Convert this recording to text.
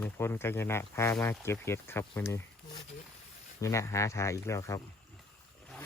มีคนกัญญนะพามาเก็บเห็ดครับมื้อนี้ นี่นะหาทาอีกแล้วครับ